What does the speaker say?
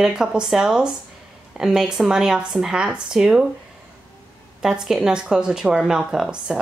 Get a couple sales and make some money off some hats too. That's getting us closer to our Melco, so.